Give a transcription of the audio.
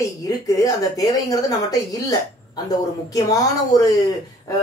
இருக்கு, அந்த தேவைங்கிறது நம்மகிட்ட இல்லை. அந்த ஒரு முக்கியமான ஒரு